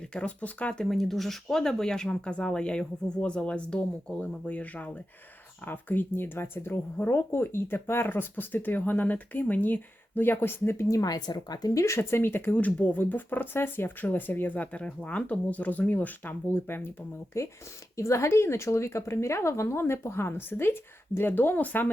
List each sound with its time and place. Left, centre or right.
0.1 s speech: left
0.9 s speech: centre; by 4.9 s left
5.6 s speech: left
11.9 s speech: left
12.5 s speech: left
16.5 s speech: left
17.3 s speech: left